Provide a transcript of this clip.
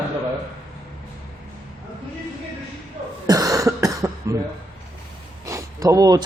안 들어가요? 굳이 두 개 넣으실 필요 없어요. 그래요? 터보.